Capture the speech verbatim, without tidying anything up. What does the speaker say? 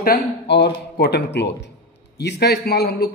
Cotton और cotton cloth, इसका इस्तेमाल हम लोग।